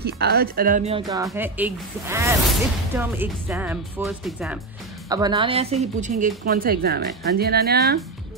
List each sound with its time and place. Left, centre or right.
0.0 s a woman's voice: right; by 4.6 s centre
5.1 s a woman's voice: centre; by 8.0 s right